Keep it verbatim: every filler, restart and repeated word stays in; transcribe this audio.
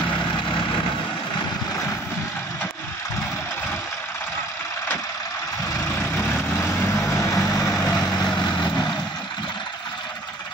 (no speech)